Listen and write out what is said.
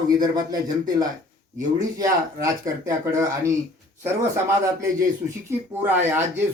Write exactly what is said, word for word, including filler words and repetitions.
विदर्भातल्या जनतेला एवढीच या राजकर्त्याकडं आणि सर्व समाजातले जे सुशिक्षित पोरं आहे, आज जे.